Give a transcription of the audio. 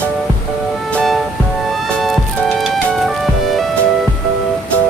(no speech)